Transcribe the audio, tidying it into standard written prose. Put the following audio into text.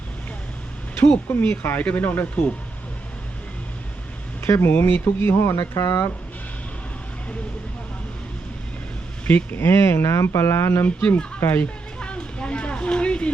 ธูปก็มีขายด้วยพี่น้องนะธูป แคบหมูมีทุกยี่ห้อนะครับ พริกแห้งน้ำปลาร้าน้ำจิ้มไก่